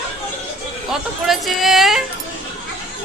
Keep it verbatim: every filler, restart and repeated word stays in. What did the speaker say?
কত পড়েছে?